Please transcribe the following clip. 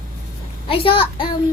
I saw.